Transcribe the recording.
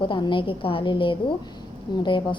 అన్నయ్యకి ఖాళీ లేదు, రేపు.